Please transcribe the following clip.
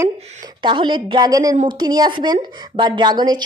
তাহলে ড্রাগনের মূর্তি নিয়ে আসবেন বা ড্রাগনের।